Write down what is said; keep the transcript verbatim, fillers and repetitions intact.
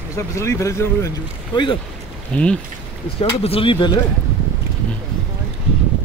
ऐसा बिसलेरी फैले थी वही तो हम्म इसके अंदर बिसलेरी फैले।